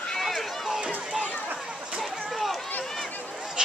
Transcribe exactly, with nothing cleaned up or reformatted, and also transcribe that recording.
I'm gonna call your mother. Let's go.